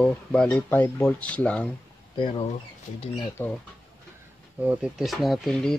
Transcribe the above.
Bali 5 volts lang, pero pwede na to. So titest natin dito.